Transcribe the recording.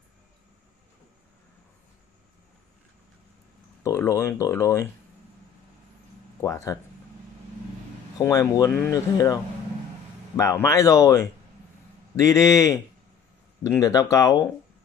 Tội lỗi, tội lỗi. Quả thật không ai muốn như thế đâu. Bảo mãi rồi. Đi đi, đừng để tao cáu.